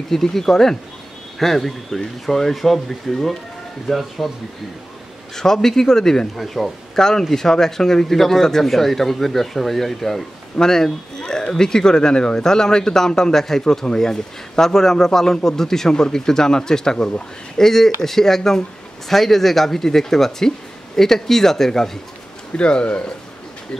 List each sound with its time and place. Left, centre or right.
0.1 s speech: centre
5.3 s speech: centre
22.6 s speech: left